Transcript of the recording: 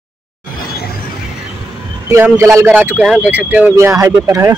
ये हम जलालगढ़ आ चुके हैं, देख सकते हो यहाँ हाईवे पर है।